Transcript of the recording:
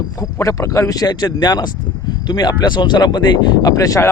खूप मोठ्या प्रकार विषयाचे ज्ञान असतं. तुम्ही आपल्या संसारामध्ये, आपल्या शाळा.